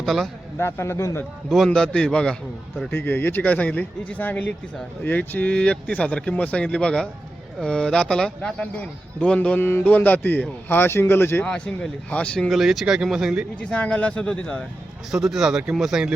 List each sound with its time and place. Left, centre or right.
0.0 s a man's voice: centre
0.6 s a man's voice: left
1.5 s speech: centre
2.9 s speech: left
9.6 s a man's voice: left
11.4 s speech: centre
12.5 s speech: centre
13.6 s speech: centre
15.1 s speech: centre